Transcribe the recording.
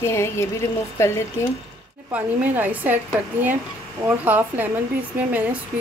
हैं, ये भी रिमूव कर लेती हूँ। पानी में राइस ऐड कर दिए हैं और हाफ लेमन भी इसमें मैंने।